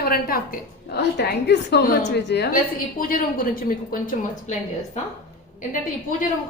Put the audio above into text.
ఎవరంటే అక్కే. Thank you so much Vijaya. Plus ఈ పూజ రూమ్ గురించి మీకు కొంచెం ఎక్స్ప్లెయిన్ చేస్తా. ఏంటంటే ఈ పూజ రూమ్.